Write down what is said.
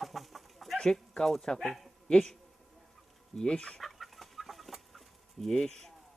Acolo? Ce cauți acolo? Ieși! Ieși! Ieși!